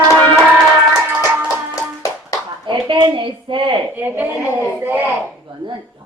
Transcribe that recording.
자, 에벤에셀. 에벤에셀. 이거는.